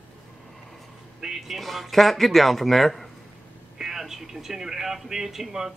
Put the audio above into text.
The 18 months. Cat, get down from there. And she continued after the 18 months.